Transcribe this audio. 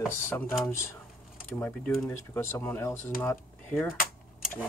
Sometimes you might be doing this because someone else is not here.